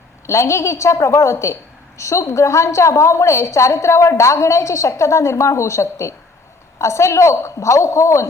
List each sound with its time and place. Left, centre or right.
0.3 s a woman's voice: left